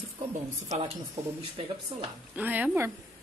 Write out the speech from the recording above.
Ficou bom. Se falar que não ficou bom, o bicho pega pro seu lado. Ah, é, amor?